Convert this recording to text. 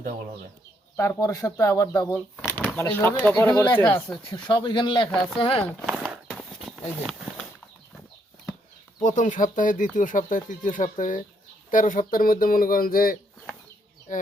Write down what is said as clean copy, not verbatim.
Double হবে। তারপরের সপ্তাহে আবার ডাবল। এইভাবে মানে সপ্তাহ পরে পরে এখানে লেখা change। আছে, সব এখানে লেখা আছে। হ্যাঁ, এই যে প্রথম সপ্তাহে, দ্বিতীয় সপ্তাহে, তৃতীয় সপ্তাহে, 13 সপ্তাহের মধ্যে মনে করেন যে।